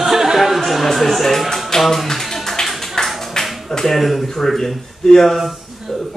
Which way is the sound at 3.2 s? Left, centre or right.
Centre.